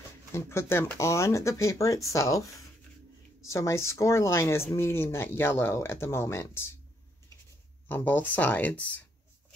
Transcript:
And put them on the paper itself. So my score line is meeting that yellow at the moment on both sides.